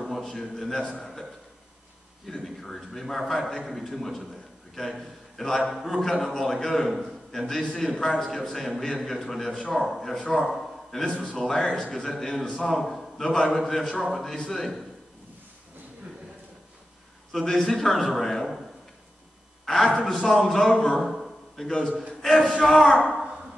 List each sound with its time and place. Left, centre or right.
0.0 s a sound: centre
2.2 s a man's voice: centre
13.2 s a man's voice: centre
17.5 s a man's voice: centre
19.6 s a man's voice: centre
19.9 s a man's voice: centre
21.1 s a sound: centre
21.6 s a man's voice: centre